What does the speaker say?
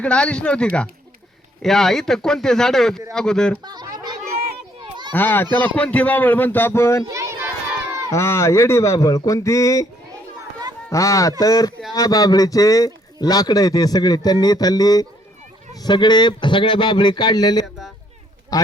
इकडे आलीच नव्हती का? या इथं कोणते झाड होते रे अगोदर? हा, त्याला कोणती बाबळ म्हणतो आपण? हा, येडी बाबळ. कोणती? हा, तर त्या बाबळीचे लाकडं येते सगळे. त्यांनी थल्ली सगळ्या बाबळी काढलेले आता.